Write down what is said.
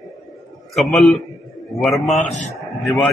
Kamal Verma.